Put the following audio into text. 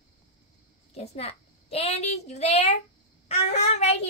Guess not. Dandy, you there? Uh-huh, right here.